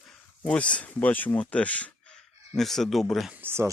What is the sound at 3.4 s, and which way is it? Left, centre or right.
Speech, right.